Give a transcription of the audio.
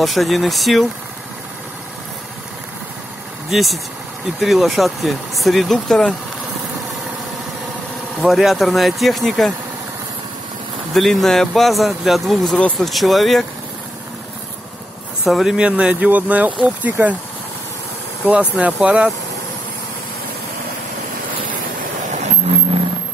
Лошадиных сил, 10,3 лошадки с редуктора, вариаторная техника, длинная база для двух взрослых человек, современная диодная оптика, классный аппарат.